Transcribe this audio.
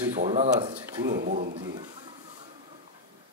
이렇게 올라가서 저 기능을 모르는데.